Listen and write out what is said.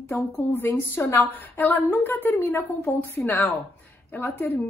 Então convencional. Ela nunca termina com ponto final. Ela termina.